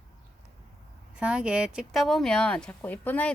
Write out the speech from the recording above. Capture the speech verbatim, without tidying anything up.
이상하게 찍다 보면 자꾸 이쁜 아이.